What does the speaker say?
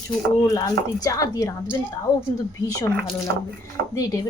ওল আলতি যা দিয়ে রাঁধবেন তাও কিন্তু ভীষণ ভালো লাগবে। দিয়ে এই টাইপের।